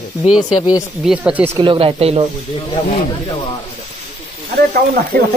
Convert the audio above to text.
20 या 20-25 किलो रहते ही लोग। अरे कौन?